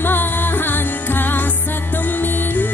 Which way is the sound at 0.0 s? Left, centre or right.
Left.